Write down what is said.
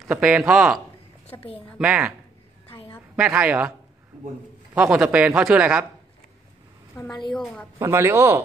สเปนพ่อ สเปนครับ แม่ ไทยครับ แม่ไทยเหรอ พ่อคนสเปนพ่อชื่ออะไรครับ มันมาริโอครับ มันมาริโอ